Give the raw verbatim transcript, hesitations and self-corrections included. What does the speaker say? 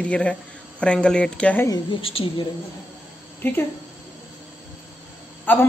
है और angle eight क्या है, ये भी एक्सटीरियर एंगल है, ठीक है। अब हम।